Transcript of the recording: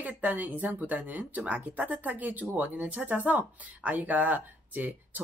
겠다는 인상보다는 좀 아기 따뜻하게 해주고 원인을 찾아서 아이가 이제.